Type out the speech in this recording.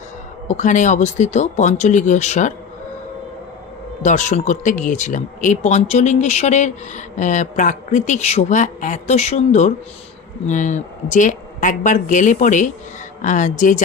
ওখানে অবস্থিত পঞ্চলিঙ্গেশ্বর দর্শন করতে গিয়েছিলাম। এই পঞ্চলিঙ্গেশ্বরের প্রাকৃতিক শোভা এত সুন্দর যে একবার গেলে পরে যে।